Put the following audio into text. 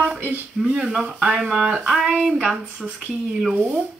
Habe ich mir noch einmal ein ganzes Kilo.